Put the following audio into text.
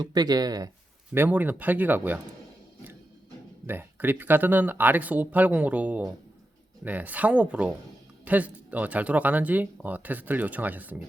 600에 메모리는 8기가고요. 네, 그래픽카드는 RX 580으로 네, 상옵으로 잘 돌아가는지 테스트를 요청하셨습니다.